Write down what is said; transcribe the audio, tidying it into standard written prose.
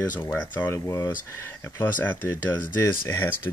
Or what I thought it was. And plus, after it does this, it has to